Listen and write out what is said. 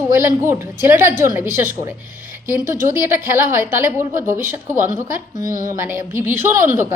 Well and good ছেলেটার জন্য বিশেষ করে। কিন্তু যদি এটা খেলা হয় তাহলে বলবো ভবিষ্যৎ খুব অন্ধকার, মানে ভীষণ অন্ধকার।